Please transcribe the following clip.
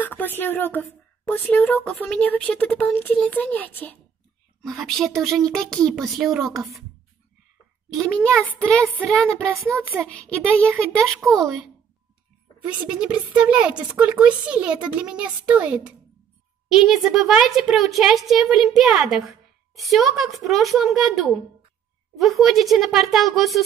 Как после уроков? После уроков у меня вообще-то дополнительное занятие. Мы вообще-то уже никакие после уроков. Для меня стресс рано проснуться и доехать до школы. Вы себе не представляете, сколько усилий это для меня стоит. И не забывайте про участие в олимпиадах. Все как в прошлом году. Вы ходите на портал госуслуг.